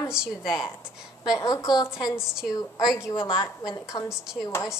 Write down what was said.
You that. My uncle tends to argue a lot when it comes to our